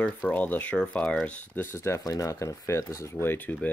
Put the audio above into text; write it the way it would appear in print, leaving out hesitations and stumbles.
For all the Surefires, this is definitely not going to fit. This is way too big.